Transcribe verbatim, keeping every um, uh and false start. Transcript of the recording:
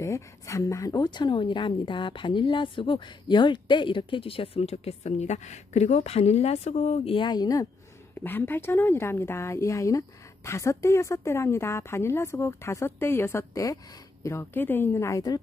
삼만 오천 원이라 합니다. 바닐라 수국 열 대 이렇게 해주셨으면 좋겠습니다. 그리고 바닐라 수국 이 아이는 만 팔천 원이랍니다. 이 아이는 다섯 대 여섯 대랍니다. 바닐라 수국 다섯 대 여섯 대 이렇게 돼 있는 아이들.